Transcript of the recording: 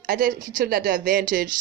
I think he took that to advantage.